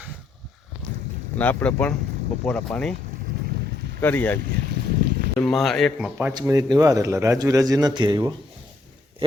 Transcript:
અને આપણે પણ બપોરા પાણી કરી આવીએ. એમાં એકમાં 5 મિનિટની વાર, એટલે રાજુ રાજી નથી આવ્યો.